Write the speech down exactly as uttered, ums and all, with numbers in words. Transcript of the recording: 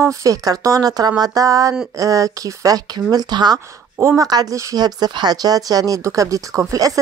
فيه كرتونة رمضان آه كيفاه كملتها وما قعدليش فيها بزاف حاجات، يعني دوكا بديت لكم في الأساس.